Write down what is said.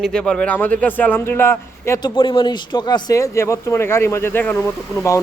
নিতে পারবেন। আমাদের কাছে আলহামদুলিল্লাহ এত পরিমাণে স্টক আছে যে বর্তমানে গাড়ি মাঝে দেখানোর মতো কোনো।